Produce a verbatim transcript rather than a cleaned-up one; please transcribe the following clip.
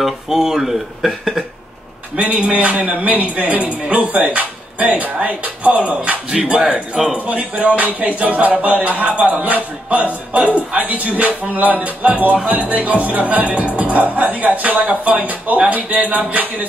Fool. Many men in a minivan. Blueface, Bang, Polo, G-Wagon, uh. Keep it on me in case Joe try to butt it. I hop out of luxury, bustin'. I get you hit from London. For a hundred, they gon' shoot a hundred. He got chill like a funyun. Now he dead and I'm dicking his.